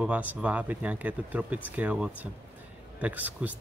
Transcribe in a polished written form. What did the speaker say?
Vás vábit nějaké to tropické ovoce, tak zkuste.